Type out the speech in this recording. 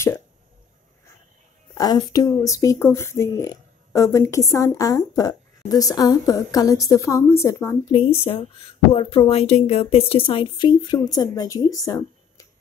I have to speak of the UrbanKisaan app. This app collects the farmers at one place who are providing pesticide-free fruits and veggies.